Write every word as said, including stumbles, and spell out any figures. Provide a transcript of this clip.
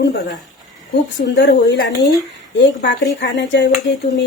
बघा, खूप सुंदर होईल आणि एक भाकरी खाण्याच्या ऐवजी तुम्ही.